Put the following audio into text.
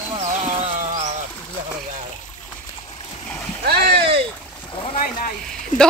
নাই।